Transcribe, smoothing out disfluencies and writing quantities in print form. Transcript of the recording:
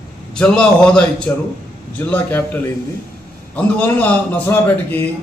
జిల్లా హోదా ఇచ్చారు, జిల్లా క్యాపిటల్ అయింది. అందువలన నరసరావుపేటకి